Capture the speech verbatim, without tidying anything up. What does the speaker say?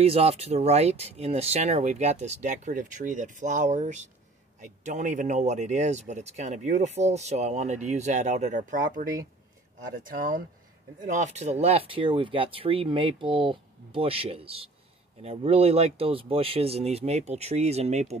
Trees off to the right. In the center, we've got this decorative tree that flowers. I don't even know what it is, but it's kind of beautiful, so I wanted to use that out at our property, out of town. And then off to the left here, we've got three maple bushes. And I really like those bushes and these maple trees and maple